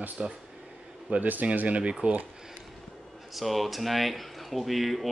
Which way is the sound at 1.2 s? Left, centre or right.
Right.